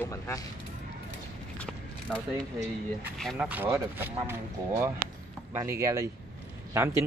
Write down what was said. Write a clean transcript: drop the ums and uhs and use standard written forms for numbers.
Của mình ha. Đầu tiên thì em nó khửa được cặp mâm của Panigale 89.